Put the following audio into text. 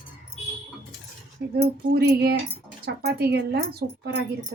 ಇದು ಪೂರಿಗೆ, ಚಪಾತಿಗೆಲ್ಲ ಸೂಪರಾಗಿರ್ತದೆ.